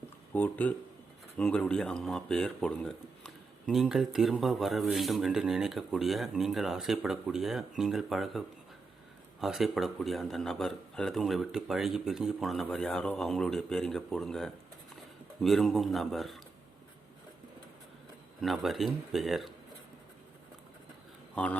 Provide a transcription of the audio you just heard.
போட்டு உங்களுடைய அம்மா பெயர் போடுங்க. நீங்கள் திரும்ப வர வேண்டும் என்று நினைக்கக்கூடிய, நீங்கள் ஆசைப்படக்கூடிய, நீங்கள் பழக ஆசைப்படக்கூடிய அந்த நபர் அல்லது உங்களை விட்டு பழகி பிரிஞ்சு போன நபர் யாரோ அவங்களுடைய பேர் இங்கே போடுங்க. விரும்பும் நபர், நபரின் பெயர். ஆனால்.